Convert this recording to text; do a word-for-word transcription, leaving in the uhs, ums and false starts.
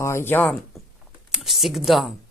Я всегда